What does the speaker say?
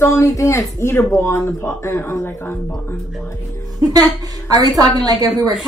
The only thing that's eatable on the body. Are we talking like if we were